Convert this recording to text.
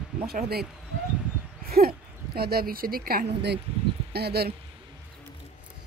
Mostra os dentes. É o Davi cheio de carne nos dentes. É, Dani?